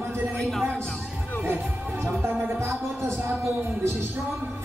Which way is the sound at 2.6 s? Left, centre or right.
Right.